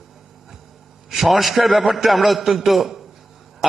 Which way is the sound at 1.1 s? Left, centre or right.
Centre.